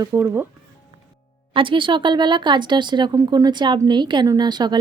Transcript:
করব। আজকে সকালবেলা কাজটার সেরকম কোনো চাপ নেই, কেননা সকালে।